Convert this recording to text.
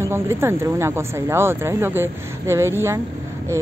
En concreto entre una cosa y la otra. Es lo que deberían.